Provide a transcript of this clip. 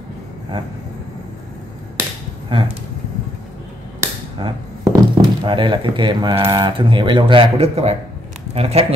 Đó. Đó. Và đây là cái kềm thương hiệu Elora của Đức các bạn. Nó khác.